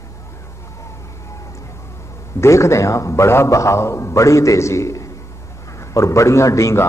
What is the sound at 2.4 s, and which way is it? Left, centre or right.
A man's voice, left.